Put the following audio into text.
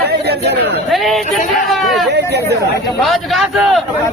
జై జనసేన. రాజు కాసు.